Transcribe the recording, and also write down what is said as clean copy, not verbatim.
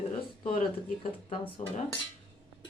Doğradık, yıkadıktan sonra.